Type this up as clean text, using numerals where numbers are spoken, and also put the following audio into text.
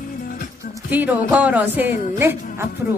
뒤로 걸어 셋, 넷. 앞으로.